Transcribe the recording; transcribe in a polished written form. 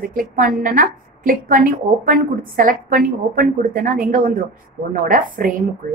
Click பண்ணனா, click பண்ணி open கொடுத்து, செலக்ட் பண்ணி ஓப்பன் கொடுத்தேன்னா அது எங்கே வந்துடும்? உன்னோட ஃப்ரேமுக்குள்ள.